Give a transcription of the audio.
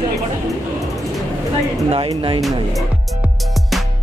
999।